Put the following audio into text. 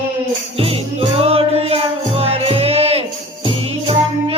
నీ తోడు ఎవ్వరే, నీ గమ్యం.